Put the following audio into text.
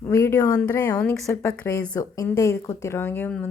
Video ಅಂದರೆ ಅವನಿಗೆ ಸ್ವಲ್ಪ ಕ್ರೇಜು, ಹಿಂದೆ ಇದು ಕೂತಿರೋ ಅವನಿಗೆ.